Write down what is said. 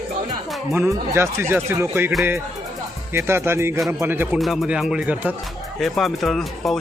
म्हणून जास्तीत जास्त लोक इकडे येतात आणि गरम पाण्याच्या कुंडामध्ये आंघोळी करतात. हे पहा मित्रांनो, पाहू.